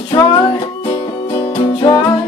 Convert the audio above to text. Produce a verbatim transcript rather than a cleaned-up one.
Try, try.